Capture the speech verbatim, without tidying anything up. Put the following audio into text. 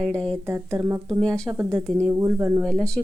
Idea येतात. तर मग तुम्ही अशा पद्धतीने ऊल बनवायला शिक.